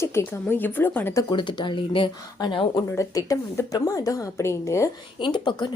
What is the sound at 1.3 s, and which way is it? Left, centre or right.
Speech, left.